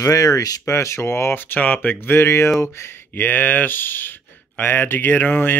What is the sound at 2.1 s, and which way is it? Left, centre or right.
Speech, left.